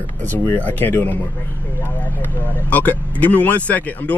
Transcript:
It's weird. I can't do it no more. Okay, give me 1 second. I'm doing.